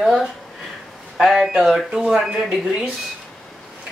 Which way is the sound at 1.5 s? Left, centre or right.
Centre.